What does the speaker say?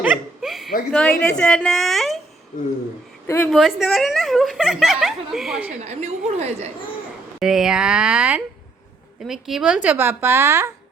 কই রে সোনাই, তুমি বসতে পারো না? এখন আর বসে না, এমনি উপর হয়ে যায়। রেয়ান, তুমি কি বলছো বাপা?